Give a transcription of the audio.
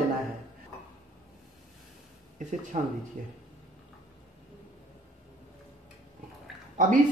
लेना है, इसे छान लीजिए। अभी।